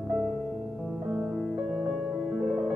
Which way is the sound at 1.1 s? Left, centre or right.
Centre.